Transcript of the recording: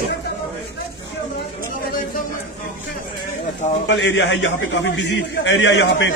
Area है यहाँ पे, काफी बिजी एरिया यहाँ पे।